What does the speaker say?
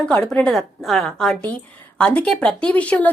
కడుపు నిండదు ఆంటీ. అందుకే ప్రతి విషయంలో.